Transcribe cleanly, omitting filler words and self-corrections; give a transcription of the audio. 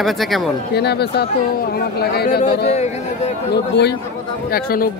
বেচা কেমন? কেনা বেচা তো আমার লাগে এটা ধরো 90, 190।